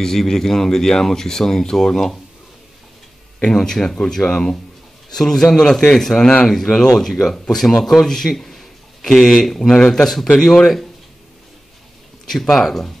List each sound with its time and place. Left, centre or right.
0.0 s speech: centre
3.5 s speech: centre
5.6 s a man's voice: centre
12.3 s speech: centre